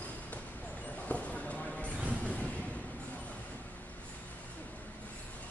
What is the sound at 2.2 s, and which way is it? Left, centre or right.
Vehicle, left.